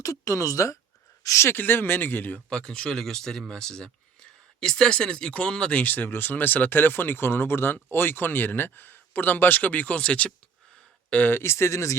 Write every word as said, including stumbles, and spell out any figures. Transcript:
Tuttuğunuzda şu şekilde bir menü geliyor. Bakın şöyle göstereyim ben size. İsterseniz ikonunu da değiştirebiliyorsunuz. Mesela telefon ikonunu buradan o ikon yerine buradan başka bir ikon seçip e, istediğiniz gibi.